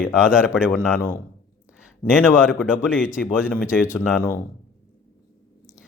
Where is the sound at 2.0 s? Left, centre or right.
Centre.